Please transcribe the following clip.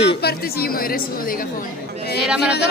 A parte Simo, il resto sono dei cafoni. La maratona.